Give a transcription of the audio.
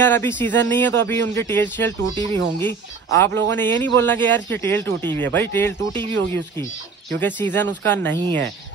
यार अभी सीजन नहीं है तो अभी उनकी टेल शेल टूटी हुई होंगी। आप लोगों ने ये नहीं बोलना कि यार इसकी टेल टूटी हुई है, भाई टेल टूटी हुई होगी उसकी, क्योंकि सीजन उसका नहीं है।